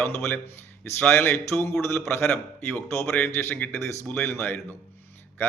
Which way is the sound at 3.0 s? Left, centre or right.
Left.